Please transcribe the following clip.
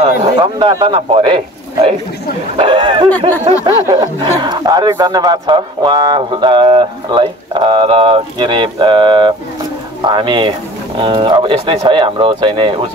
श्रमदाता न परे है। हार्दिक धन्यवाद छ उहाँलाई। र के अरे हामी अब यस्तै छ है हाम्रो चाहिँ नै।